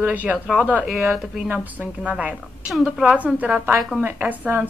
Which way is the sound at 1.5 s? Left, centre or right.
Right.